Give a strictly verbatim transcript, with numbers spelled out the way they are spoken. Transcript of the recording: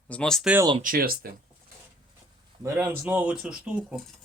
З мастилом чистим. Беремо знову цю штуку.